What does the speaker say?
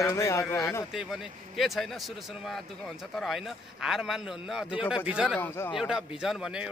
त्यही पनि के छैन, सुरु सुरुमा दुःख हुन्छ, तर होइन हार मान्नुहुन्न। त्यो एउटा भिजन भन्ने।